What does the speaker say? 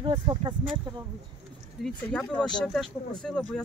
Свідоцтво про смерть робить. Дивіться, я би вас ще теж попросила, бо я.